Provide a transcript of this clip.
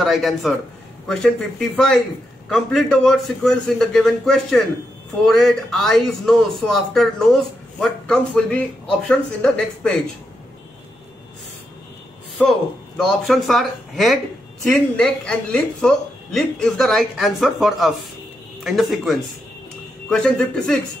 Right answer. Question 55. Complete the word sequence in the given question. Forehead, eyes, nose. So after nose, what comes will be options in the next page. So the options are head, chin, neck and lip. So lip is the right answer for us in the sequence. Question 56.